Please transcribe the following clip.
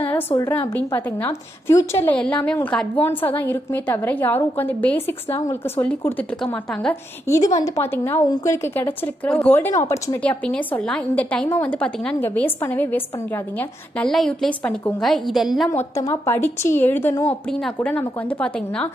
சொல்கிறேன் அப்படின்னு பார்த்தீங்கன்னா, ஃப்யூச்சரில் எல்லாமே உங்களுக்கு அட்வான்ஸாக தான் இருக்குமே தவிர யாரும் உட்காந்து பேசிக்ஸ்லாம் உங்களுக்கு சொல்லி கொடுத்துட்டு இருக்க மாட்டாங்க. இது வந்து பார்த்தீங்கன்னா உங்களுக்கு கிடைச்சிருக்கிற கோல்டன் ஆப்பர்ச்சுனிட்டி அப்படின்னே சொல்லலாம். இந்த டைமை வந்து பார்த்தீங்கன்னா நீங்கள் வேஸ்ட் பண்ணவே வேஸ்ட் பண்ணிடாதீங்க, நல்லா யூட்டிலைஸ் பண்ணிக்கோங்க. இதெல்லாம் மொத்தமாக படித்து எழுதணும் அப்படின்னா கூட நமக்கு வந்து பார்த்தீங்கன்னா